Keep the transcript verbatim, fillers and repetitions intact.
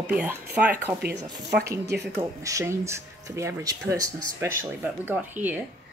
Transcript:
Photocopiers are fucking difficult machines for the average person especially, but we got here.